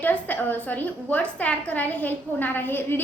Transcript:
Sorry, words तयार करायला help होणार आहे. रीडिंग.